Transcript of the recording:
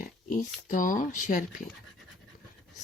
I 100 sierpień.